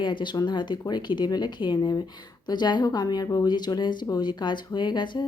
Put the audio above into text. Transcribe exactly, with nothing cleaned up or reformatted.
আছে, সন্ধ্যা আরতি করে খিদে পেলে খেয়ে নেবে। তো যাই হোক, আমি আর প্রভুজি চলে এসেছি, প্রভুজি কাজ হয়ে গেছে।